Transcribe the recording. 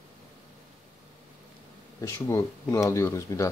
Ve bunu alıyoruz bir daha.